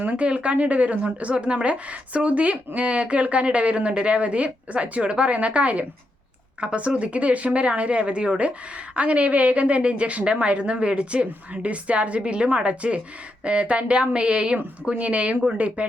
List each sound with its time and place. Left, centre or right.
0.0 s speech: right